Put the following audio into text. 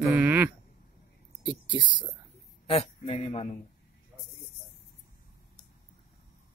2100। मैं नहीं मानूंगा।